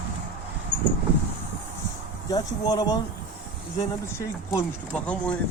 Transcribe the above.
Gerçi bu arabanın üzerine biz şey koymuştuk. Bakalım o.